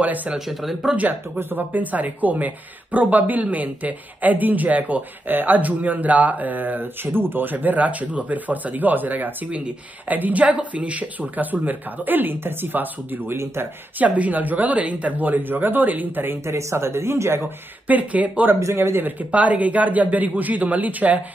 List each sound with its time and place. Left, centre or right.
0.0 s speech: right
0.5 s speech: centre
1.4 s speech: right
13.9 s speech: right
16.3 s a man's voice: right
17.8 s speech: right
18.8 s speech: right
19.3 s speech: right